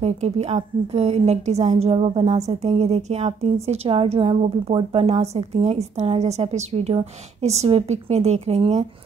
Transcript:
करके भी आप नेक डिज़ाइन जो है वो बना सकते हैं। ये देखिए आप 3 से 4 जो है वो भी बोर्ड बना सकती हैं इस तरह, जैसे आप इस पिक में देख रही हैं।